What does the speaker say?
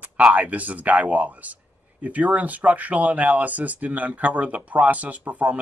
Hi, this is Guy Wallace. If your instructional analysis didn't uncover the process performance